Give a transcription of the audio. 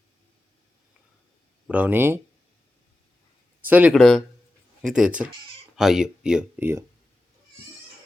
Brownie, चल इकडं, इथे चल. हा, ये ये ये.